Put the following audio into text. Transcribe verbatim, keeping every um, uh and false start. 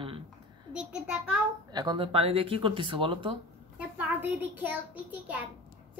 দিকে তাকাও। এখন তুমি পানি দিয়ে কি করতেছো বলো তো? পানি দিয়ে খেলতেছি কেন?